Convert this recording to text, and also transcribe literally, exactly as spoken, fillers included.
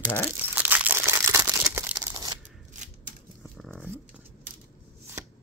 Pack. All right.